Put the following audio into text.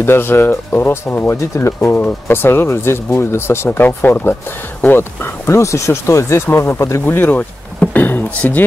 И даже рослому водителю, пассажиру здесь будет достаточно комфортно. Вот. Плюс еще что, здесь можно подрегулировать сиденье.